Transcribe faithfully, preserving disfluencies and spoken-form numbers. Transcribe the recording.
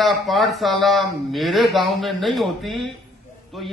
पाठशाला मेरे गांव में नहीं होती तो।